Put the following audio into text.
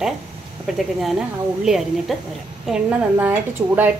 അപ്പോഴത്തേക്ക് ഞാൻ ആ ഉള്ളി അരിഞ്ഞിട്ട് വരാം. എണ്ണ നന്നായിട്ട് ചൂടായിട്ട്.